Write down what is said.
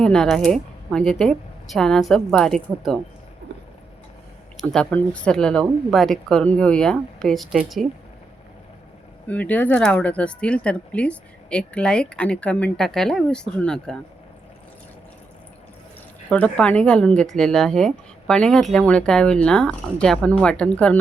घेणार आहे, म्हणजे ते छान असं बारीक होतं. आता आपण मिक्सरला लावून बारीक करून घेऊया पेस्ट त्याची. व्हिडिओ जर आवडत असतील तर प्लीज एक लाईक आणि कमेंट टाकायला विसरू नका. थोडं पाणी घालून घेतलेलं आहे. पाणी घातल्यामुळे काय होईल ना, जे आपण वाटण करणार.